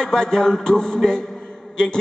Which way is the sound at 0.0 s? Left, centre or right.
Centre.